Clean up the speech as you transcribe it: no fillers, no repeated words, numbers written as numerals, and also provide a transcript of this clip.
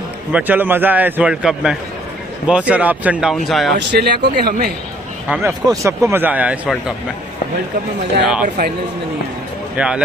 But चलो मज़ा आया इस वर्ल्ड कप में, बहुत सारा ups and downs आया। ऑस्ट्रेलिया को कि हमें? हमें ऑफकोर्स सबको मज़ा आया इस वर्ल्ड कप में। वर्ल्ड कप में मज़ा आया पर फाइनल्स में नहीं आया। या।